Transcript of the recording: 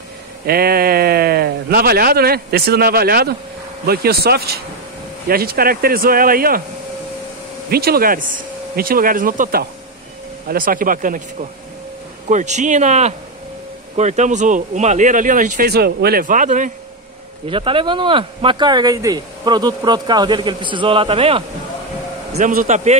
É navalhado, né? Tecido navalhado, banquinho soft. E a gente caracterizou ela aí, ó. 20 lugares. 20 lugares no total. Olha só que bacana que ficou. Cortina. Cortamos o maleiro ali, onde a gente fez o elevado, né? E já tá levando uma carga aí de produto pro outro carro dele que ele precisou lá também, ó. Fizemos o tapete.